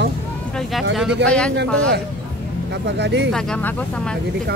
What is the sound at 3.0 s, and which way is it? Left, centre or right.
Speech, right.